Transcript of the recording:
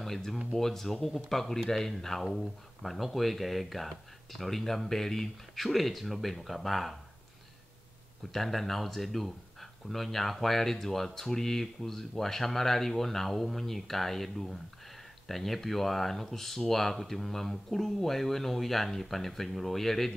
Mwedzi mubodzi wokukupakurirai nhau manhoko ega ega. Tinoringa mberi, shure tinobenuka ba. Kutanda nhau dzedu kunonyahwa yaridziwa tsuri washamarari wonhau munyika yedu. Tanyepiwa nokusuwa kuti mumwe mukuru waiwe nouyani panhepfenyuro yeRadio.